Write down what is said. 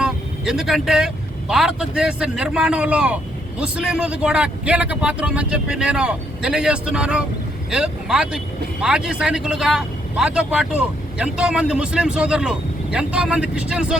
ఎందుకంటే భారతదేశ నిర్మాణంలో ముస్లింలది కూడా కీలక పాత్ర ఉందని చెప్పి నేను తెలియజేస్తున్నాను. మాజీ సైనికులుగా మాతో పాటు ఎంతో మంది ముస్లిం సోదరులు, ఎంతో మంది క్రిస్టియన్ సోదరులు.